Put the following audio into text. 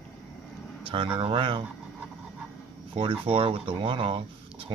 Turn it around. 44 with the 1 off.